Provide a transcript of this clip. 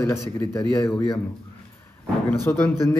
De la Secretaría de Gobierno. Lo que nosotros entendemos.